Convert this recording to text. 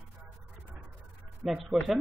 Next question.